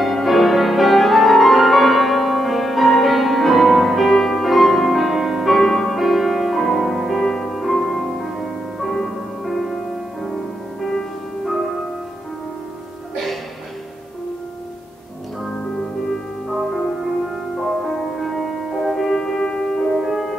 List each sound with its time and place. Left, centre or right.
0.0 s music: centre
15.7 s music: centre
20.0 s music: centre